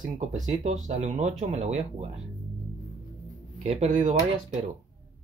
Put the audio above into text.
5 pesitos, sale un 8, me la voy a jugar. Que he perdido varias, pero.